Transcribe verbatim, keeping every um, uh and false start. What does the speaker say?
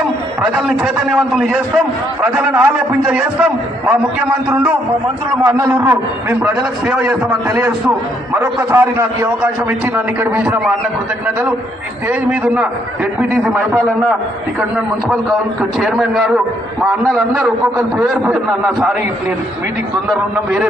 ప్రజల్ని చైతన్యవంతులు చేస్తాం, ప్రజలను ఆలోచించ చేస్తాం. మా ముఖ్యమంత్రులు, మా మంత్రులు, మా అన్నలు, మేము ప్రజలకు సేవ చేస్తామని తెలియజేస్తూ, మరొక్కసారి నాకు ఈ అవకాశం ఇచ్చి నన్ను ఇక్కడ పిలిచిన మా అన్న కృతజ్ఞతలు. ఈ స్టేజ్ మీద ఉన్న జెడ్పీటీసీ మైపాల్ అన్న, ఇక్కడ ఉన్న municipal council chairman గారు, మా అన్నలందరూ ఒక్కొక్కరు పేరు పేరు అన్న. సారీ, నేను మీటింగ్ తొందరగా ఉన్నాం, వేరే.